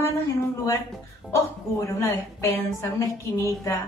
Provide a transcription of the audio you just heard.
En un lugar oscuro, una despensa, una esquinita.